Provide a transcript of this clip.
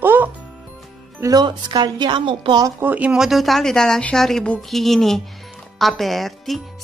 O lo scaldiamo poco in modo tale da lasciare i buchini aperti.